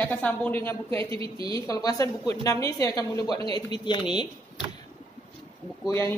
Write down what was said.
Akan sambung dengan buku aktiviti. Kalau perasan buku 6 ni, saya akan mula buat dengan aktiviti yang ni. Buku yang